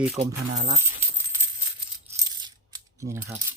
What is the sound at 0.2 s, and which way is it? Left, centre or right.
Speech, centre.